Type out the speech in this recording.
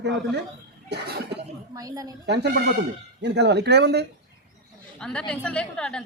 ఏమవుతుంది? మైండ్ అనేది టెన్షన్ పడిపోతుంది, నేను గెలవాలి. ఇక్కడ ఏముంది? అందరు టెన్షన్ లేకుండా ఆడండి.